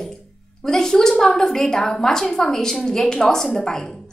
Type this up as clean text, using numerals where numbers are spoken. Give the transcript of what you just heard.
With a huge amount of data, much information will get lost in the pile.